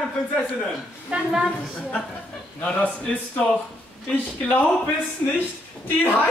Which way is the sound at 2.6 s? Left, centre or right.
Left.